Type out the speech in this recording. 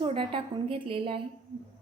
सोडा टाकून घेतलेला आहे.